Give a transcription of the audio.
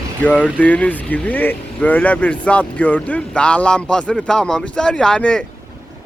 Gördüğünüz gibi böyle bir zat gördüm. Daha lampasını takmamışlar yani.